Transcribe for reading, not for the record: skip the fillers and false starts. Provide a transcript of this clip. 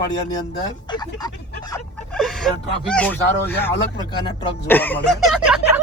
અઠવાડિયાની અંદર ટ્રાફિક બહુ સારો છે, અલગ પ્રકારના ટ્રક જોવા મળે.